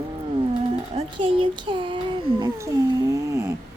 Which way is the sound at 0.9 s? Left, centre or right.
Centre.